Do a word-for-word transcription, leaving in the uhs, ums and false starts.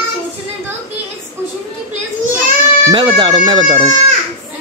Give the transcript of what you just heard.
सोचने दो कि इस क्वेश्चन की प्लेस क्या थी। मैं बता रहा हूँ, मैं बता रहा हूँ।